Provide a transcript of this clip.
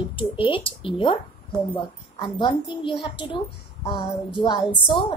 To 8 in your homework. And one thing you have to do, you also